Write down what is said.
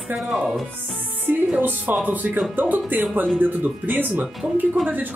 Carol, se os fótons ficam tanto tempo ali dentro do prisma, como que quando a gente